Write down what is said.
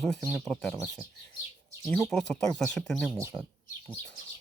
Зовсім не протерлася. Його просто так зашити не можна. Тут.